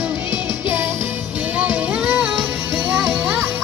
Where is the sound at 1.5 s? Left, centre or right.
Centre.